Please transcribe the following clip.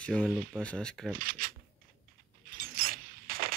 Jangan lupa subscribe.